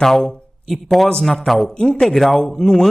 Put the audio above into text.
e pós-natal integral no